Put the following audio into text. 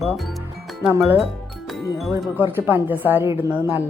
അപ്പോൾ നമ്മൾ കുറച്ച് പഞ്ചസാര ഇടുന്നത്.